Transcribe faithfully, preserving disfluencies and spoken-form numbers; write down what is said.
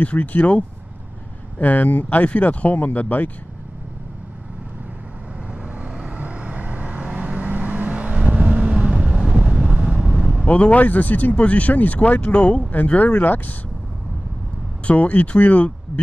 Three kilo, and I feel at home on that bike. Otherwise, the sitting position is quite low and very relaxed, so it will be.